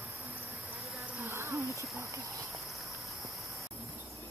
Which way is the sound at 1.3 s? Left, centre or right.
Right.